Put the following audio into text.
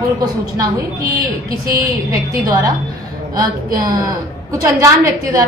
को सूचना हुई कि किसी व्यक्ति द्वारा, कुछ अनजान व्यक्ति द्वारा।